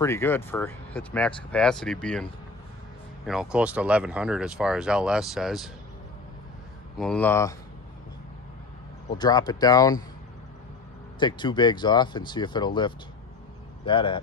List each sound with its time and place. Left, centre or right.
0.0 s speech: centre
3.3 s speech: centre
7.0 s speech: centre
9.2 s speech: centre
11.1 s speech: centre